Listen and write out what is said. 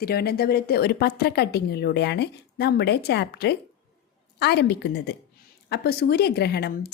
തിരുവനന്തപുരത്തെ ഒരു പത്രക്കട്ടിങ്ങിലൂടെയാണ് നമ്മുടെ ചാപ്റ്റർ ആരംഭിക്കുന്നത്. അപ്പോൾ സൂര്യഗ്രഹണം.